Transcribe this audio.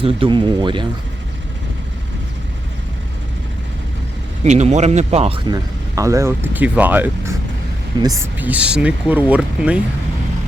До моря. Ні, ну морем не пахне, але от такий вайб. Неспішний, курортний.